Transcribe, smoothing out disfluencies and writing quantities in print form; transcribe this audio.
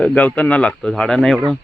गवतांना लागतं, झाडांना एवढं.